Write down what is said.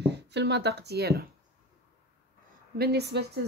في المذاق ديالو. بالنسبة.